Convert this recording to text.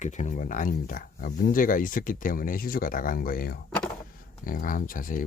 되는 건 아닙니다. 문제가 있었기 때문에 휴즈가 나간 거예요. 한번 자세히.